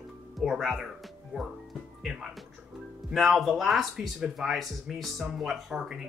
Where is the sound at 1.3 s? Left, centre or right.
Centre.